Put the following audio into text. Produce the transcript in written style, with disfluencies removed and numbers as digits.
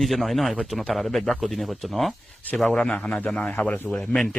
Nije noi noi pocchono tarare bej bakko dine pocchono seba gorana, hana dana, habore subore maintain.